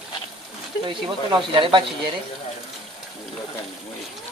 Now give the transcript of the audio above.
Lo hicimos con auxiliares bachilleres.